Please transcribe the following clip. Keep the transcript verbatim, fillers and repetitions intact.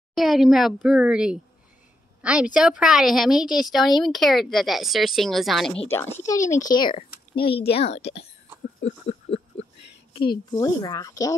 Look at him, how birdie. I am so proud of him. He just don't even care that that surcingle is on him. He don't. He don't even care. No, he don't. Good boy, Rocket.